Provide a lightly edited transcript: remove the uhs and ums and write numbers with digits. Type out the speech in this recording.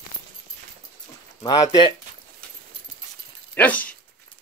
待て。よし。